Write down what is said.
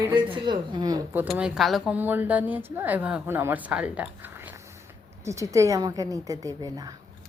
প্রথমে কালো কম্বলটা নিয়েছিল, এবার এখন আমার শালটা কিছুতেই আমাকে নিতে দেবে না।